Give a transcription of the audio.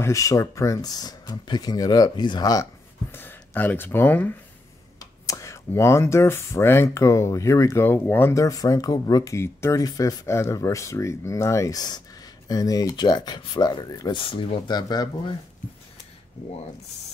His short prints. I'm picking it up. He's hot. Alex Bohm. Wander Franco. Here we go. Wander Franco rookie. 35th anniversary. Nice. And a Jack Flaherty. Let's sleeve up that bad boy. 1.